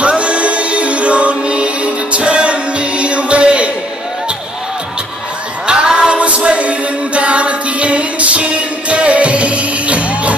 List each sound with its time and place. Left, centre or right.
0.0 s music: right
5.7 s music: right